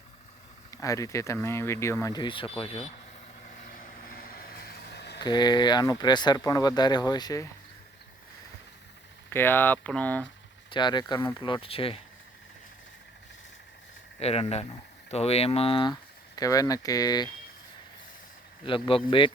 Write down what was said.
આ રીતે તમે વિડીયોમાં જોઈ શકો છો કે આનું પ્રેશર પણ વધારે હોય છે. કે આ આપણો 4 એકરનો પ્લોટ છે એરંડાનો, તો હવે એમાં કહેવાય ને કે લગભગ 2.